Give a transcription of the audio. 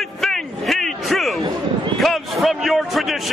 Everything he drew comes from your tradition.